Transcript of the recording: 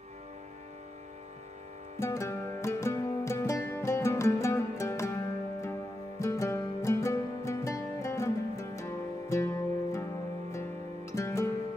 (no speech)